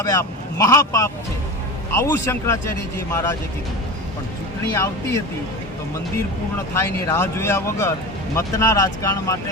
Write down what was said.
આ મહાપાપ છે, આવું શંકરાચાર્યજી મહારાજે કીધું. પણ ચૂંટણી આવતી હતી તો મંદિર પૂર્ણ થાયની રાહ જોયા વગર મતના રાજકારણ માટે.